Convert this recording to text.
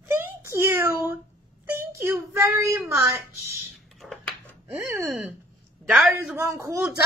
Thank you. Thank you very much. That is one cool.